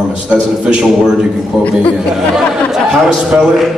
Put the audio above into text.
That's an official word, you can quote me. And how to spell it?